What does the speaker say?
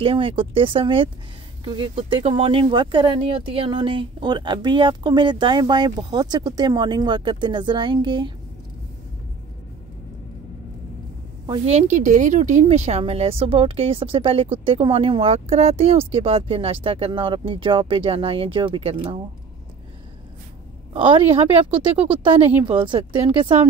निकले हुए कुत्ते समेत, क्योंकि कुत्ते को मॉर्निंग वॉक करानी होती है उन्होंने। और अभी आपको मेरे दाएं बाएं बहुत से कुत्ते मॉर्निंग वॉक करते नजर आएंगे। और ये इनकी डेली रूटीन में शामिल है। सुबह उठ के ये सबसे पहले कुत्ते को मॉर्निंग वॉक कराते हैं, उसके बाद फिर नाश्ता करना और अपनी जॉब पे जाना या जो भी करना हो। और यहाँ पे आप कुत्ते को कुत्ता नहीं बोल सकते, उनके सामने।